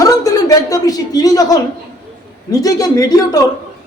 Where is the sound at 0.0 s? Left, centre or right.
Centre.